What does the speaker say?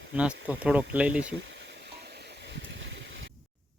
નાસ્તો થોડોક લઈ લઈશું.